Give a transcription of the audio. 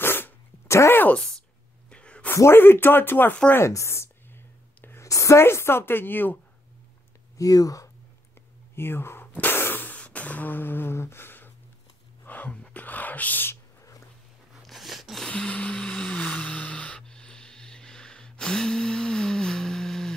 Tails! What have you done to our friends? Say something, you. Oh gosh.